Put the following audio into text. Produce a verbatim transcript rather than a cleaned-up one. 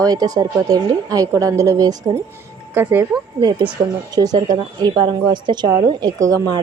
అయితే సరిపోతాయండి. అవి కూడా అందులో వేసుకొని కాసేపు వేపేసుకుందాం. చూసారు కదా, ఈ పరంగా వస్తే చాలు, ఎక్కువగా మాడ.